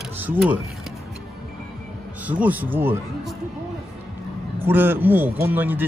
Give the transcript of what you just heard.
すごい。すごいすごい。これもうこんなに出